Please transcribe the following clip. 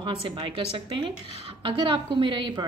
वहाँ से बाय कर सकते हैं। अगर आपको मेरा ये प्रोडक्ट